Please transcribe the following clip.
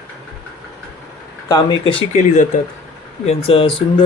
कामे कशी केली जातात यांचा सुंदर.